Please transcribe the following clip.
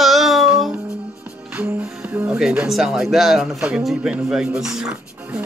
Okay, it didn't sound like that on the fucking T-Pain effect, but.